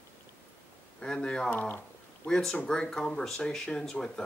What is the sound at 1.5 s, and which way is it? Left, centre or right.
Speech, left.